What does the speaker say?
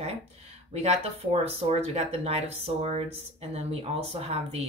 Okay. We got the Four of Swords, we got the Knight of Swords, and then we also have the